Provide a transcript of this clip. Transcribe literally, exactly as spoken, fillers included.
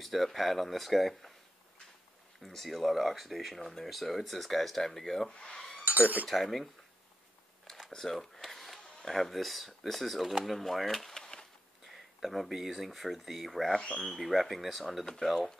Used up pad on this guy. You can see a lot of oxidation on there, so it's this guy's time to go. Perfect timing. So I have this, this is aluminum wire that I'm gonna be using for the wrap. I'm gonna be wrapping this onto the bell.